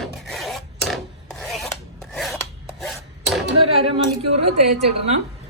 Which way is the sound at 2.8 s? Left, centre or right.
Centre.